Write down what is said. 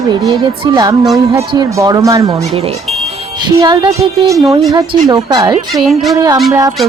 বেরিয়ে গেছিলাম নৈহাটির বড়মার মন্দিরে। শিয়ালদা থেকে নৈহাটি লোকাল ট্রেন ধরে আমরা।